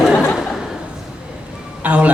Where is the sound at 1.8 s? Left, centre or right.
Right.